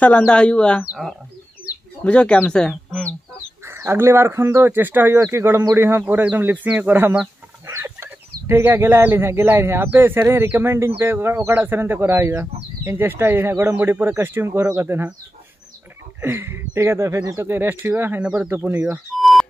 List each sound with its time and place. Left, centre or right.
0.0 s speech: left
2.0 s speech: centre
3.6 s speech: right
5.2 s speech: right
7.6 s speech: right
16.2 s speech: right
17.5 s speech: right